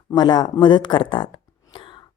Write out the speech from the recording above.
मला मदत करतात.